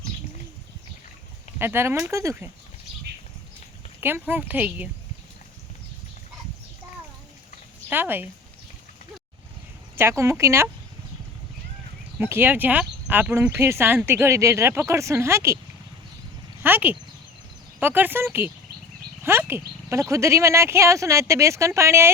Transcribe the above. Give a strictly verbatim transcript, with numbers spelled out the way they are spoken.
આ તારા મન દુખે? કેમ, હું થઈ ગયો? તાવ આવ્યો? ચાકુ મૂકીને આવ, મૂકી આવ જા. આપણું ફેર શાંતિ ઘડી ડેડરા પકડશું ને. હા કી, હા કી, પકડશું ને કી? હા કી, પેલા ખુદરીમાં નાખી આવશું ને. આજ તો બેસકોન પાણી આવી.